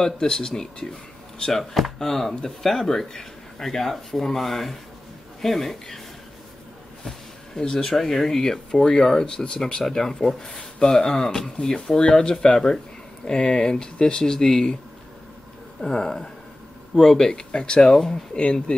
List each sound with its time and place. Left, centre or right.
0.0 s speech: centre
7.8 s speech: centre
9.2 s speech: left
9.8 s speech: centre
15.8 s speech: centre
17.3 s speech: left